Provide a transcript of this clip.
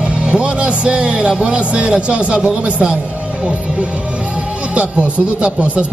Buonasera, buonasera, ciao Salvo, come stai? A posto, tutto a posto. Tutto a posto, tutto a posto.